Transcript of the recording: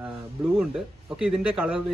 Blue ഉണ്ട്. ഒക്കെ ഇതിന്റെ കളർ.